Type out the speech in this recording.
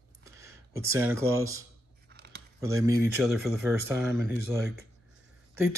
With Santa Claus, where they meet each other for the first time, and he's like, they